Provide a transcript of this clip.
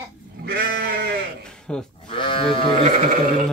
Sve je to diskutabilno.